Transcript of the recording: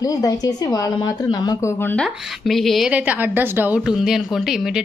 Please దయచేసి వాళ్ళు మాత్రం నమ్మకోకుండా మీకు ఏదైతే అడ్రస్ డౌట్ ఉంది అనుకుంటే ఇమీడియట్.